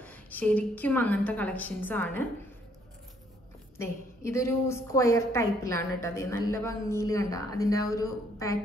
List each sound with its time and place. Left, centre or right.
0.0 s a woman's voice: centre
3.7 s a woman's voice: centre